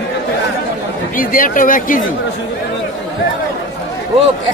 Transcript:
Piece দিয়ে একটা 1 KG. ও।